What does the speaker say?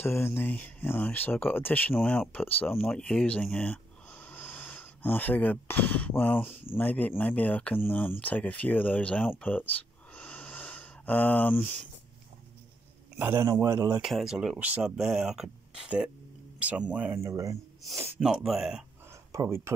Doing the, you know, so I've got additional outputs that I'm not using here. And I figured, well, maybe I can take a few of those outputs. I don't know where to locate. There's a little sub there I could fit somewhere in the room. Not there. Probably put